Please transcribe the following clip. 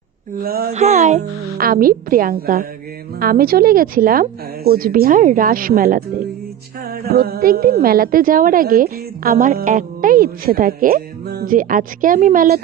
High, আমি প্রিয়াঙ্কা। আমি চলে গেছিলাম কোচবিহার রাস মেলাতে। প্রত্যেক দিন মেলাতে যাওয়ার আগে আমার একটাই ইচ্ছে থাকে যে আজকে আমি মেলাতে।